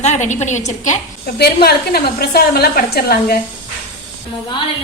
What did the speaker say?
தான் ரெடி பண்ணி வச்சிருக்கேன். இப்போ பெருமாளுக்கு நம்ம பிரசாதமெல்லாம் படைச்சிடலாங்க. நம்ம வாழை.